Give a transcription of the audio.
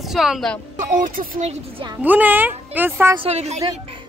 Şu anda. Ortasına gideceğim. Bu ne? Göster şöyle bize.